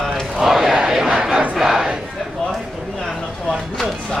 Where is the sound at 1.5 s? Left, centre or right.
Centre.